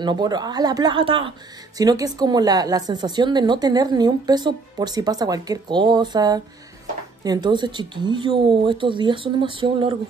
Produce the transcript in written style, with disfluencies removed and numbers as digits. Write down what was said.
No por, ¡ah, la plata! Sino que es como la sensación de no tener ni un peso por si pasa cualquier cosa. Entonces, chiquillo, estos días son demasiado largos.